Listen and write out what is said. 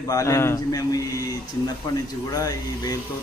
బాల్యం నుంచి మేము ఈ చిన్నప్పటి నుంచి కూడా ఈ వేలుతో.